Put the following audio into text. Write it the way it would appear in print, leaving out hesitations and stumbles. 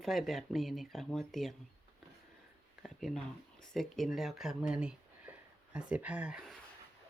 ไฟแบบนี้นี่ค่ะ หัวเตียง ค่ะพี่น้องเช็คอินแล้วค่ะมื้อนี้ อาสิพา